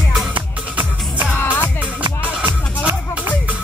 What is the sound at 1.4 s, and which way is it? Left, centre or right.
Music, left.